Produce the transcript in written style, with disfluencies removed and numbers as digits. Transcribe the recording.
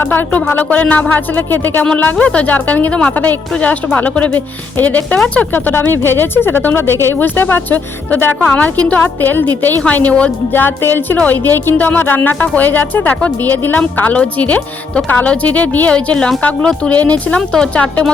একটু ভালো করে না ভাজলে খেতে কেমন লাগবে, তো যার কারণে কিন্তু মাথাটা একটু জাস্ট ভালো করে এই যে দেখতে পাচ্ছ কতটা আমি ভেজেছি সেটা তোমরা দেখেই বুঝতে পারছো। তো দেখো আমার কিন্তু আর তেল দিতেই হয়নি, ও যা তেল ছিল ওই দিয়েই কিন্তু আমার রান্নাটা হয়ে যাচ্ছে। দেখো দিয়ে দিলাম কালো জিরে। তো কালো জিরে দিয়ে ওই যে লঙ্কাগুলো তুলে এনেছিলাম, তো চারটে।